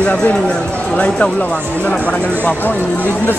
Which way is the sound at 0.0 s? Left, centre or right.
Left.